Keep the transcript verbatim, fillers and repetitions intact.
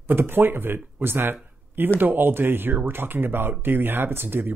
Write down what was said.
But the point of it was that even though all day here we're talking about daily habits and daily